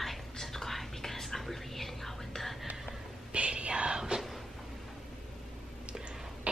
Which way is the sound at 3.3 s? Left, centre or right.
Right.